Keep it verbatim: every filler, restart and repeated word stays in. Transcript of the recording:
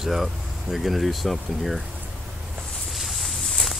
Out. They're gonna do something here.